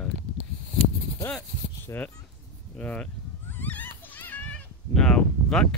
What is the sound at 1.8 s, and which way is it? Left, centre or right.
Speech, left.